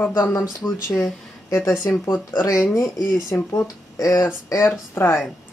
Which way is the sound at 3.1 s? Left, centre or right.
Left.